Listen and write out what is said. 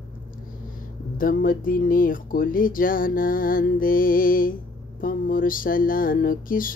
د مدینې ښکلی جانان دی، په مرسلانو کې.